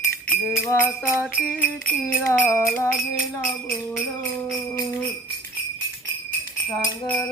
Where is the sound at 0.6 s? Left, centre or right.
Left.